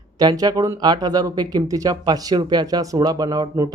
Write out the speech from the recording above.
त्यांच्याकडून 8,000 रुपये किमतीच्या 500 रुपयाच्या 16 बनावट नोटा.